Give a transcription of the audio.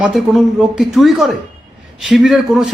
জামাতের কোনো লোক কি চুরি করে? শিবিরের কোনো